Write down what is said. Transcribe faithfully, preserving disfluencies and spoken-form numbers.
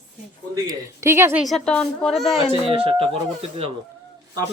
কোন দিকে? ঠিক আছে, এই শার্টটা অন পরে দেয়। আচ্ছা, এই শার্টটা পরবর্তীতে যাবো।